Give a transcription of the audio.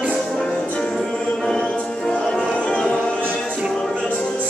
The tumult of our lives, our restless.